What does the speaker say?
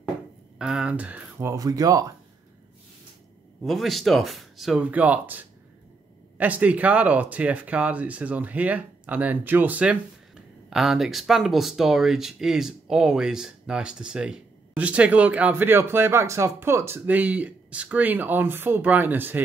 And what have we got? Lovely stuff. So we've got SD card, or TF card as it says on here, and then dual SIM, and expandable storage is always nice to see. Just take a look at video playback. So I've put the screen on full brightness here.